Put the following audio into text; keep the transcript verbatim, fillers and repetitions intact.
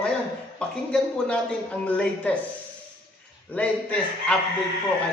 Ngayon, pakinggan po natin ang latest, latest update po kay